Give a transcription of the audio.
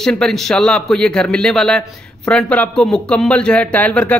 पर इंशाल्लाह आपको ये घर मिलने वाला है। फ्रंट पर आपको मुकम्मल जो है टाइल वर्क का।